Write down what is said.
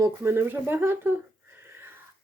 В мене вже багато.